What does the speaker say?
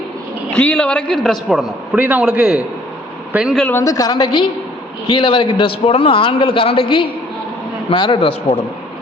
கீழே வரைக்கும் ட்ரெஸ் போடணும். புரியுதா உங்களுக்கு? பெண்கள் வந்து கரண்டைக்கு கீழே வரைக்கும் ட்ரெஸ் போடணும், ஆண்கள் கரண்டைக்கு மேலே ட்ரெஸ் போடணும்.